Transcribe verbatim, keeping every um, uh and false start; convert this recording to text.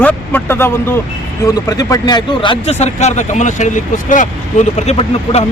ಬೃಹತ್ ಮಟ್ಟದ ಒಂದು ಈ ಒಂದು ಪ್ರತಿಭಟನೆ ಆಯಿತು. ರಾಜ್ಯ ಸರ್ಕಾರದ ಗಮನ ಸೆಳೆಯಲಿಕ್ಕೋಸ್ಕರ ಈ ಒಂದು ಪ್ರತಿಭಟನೆ ಕೂಡ.